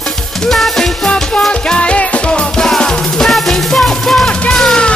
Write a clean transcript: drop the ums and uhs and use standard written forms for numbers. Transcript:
Lá vem fofoca, é conta. Lá vem fofoca.